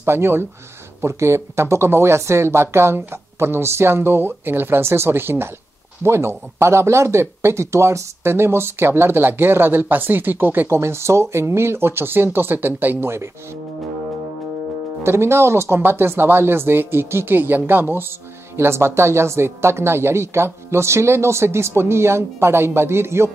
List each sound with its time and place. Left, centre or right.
0.0 s speech: right
10.8 s speech: right
15.0 s speech: right